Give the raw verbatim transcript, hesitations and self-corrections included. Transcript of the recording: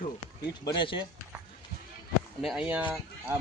પીઠ બને છે અને અહીંયા આ.